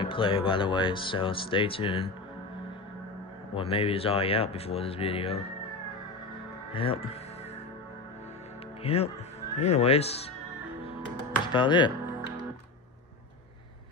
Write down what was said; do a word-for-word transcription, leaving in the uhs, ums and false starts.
Play, by the way, so stay tuned. Well, maybe it's already out before this video. Yep. Yep. Anyways, that's about it.